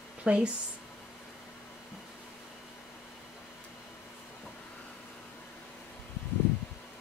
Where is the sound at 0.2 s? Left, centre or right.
Centre.